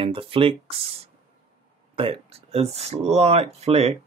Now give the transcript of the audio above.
And the flex, that is slight flex.